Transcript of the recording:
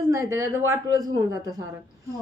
नाही, त्याच्यात वाटोळच होऊन जातं सारं.